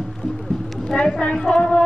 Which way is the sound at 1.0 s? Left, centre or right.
Left.